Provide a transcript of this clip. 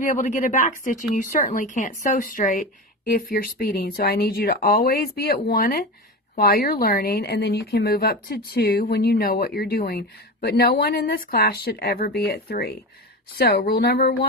Be able to get a backstitch, and you certainly can't sew straight if you're speeding. So I need you to always be at 1 while you're learning, and then you can move up to 2 when you know what you're doing. But no one in this class should ever be at 3. So rule number 1.